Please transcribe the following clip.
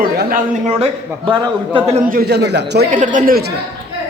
അല്ലാതെ നിങ്ങളോട് വേറെ വൃത്തത്തിലൊന്നും ചോദിച്ചൊന്നുമില്ല. ചോദിക്കേണ്ടത് തന്നെ ചോദിച്ചത്.